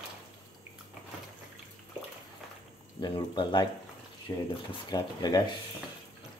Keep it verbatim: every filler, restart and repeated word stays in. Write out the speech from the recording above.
Jangan lupa like, share dan subscribe ya guys.